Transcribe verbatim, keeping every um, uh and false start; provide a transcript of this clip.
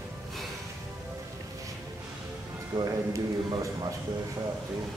Let's go ahead and do your most muscular shot too.